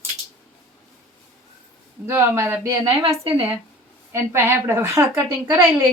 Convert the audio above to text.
જો અમારા બેન આવ્યા છે ને, એની પાસે આપણે વાળ કટિંગ કરાવી લઈએ.